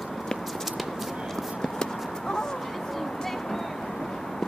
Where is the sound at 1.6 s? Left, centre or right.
Centre.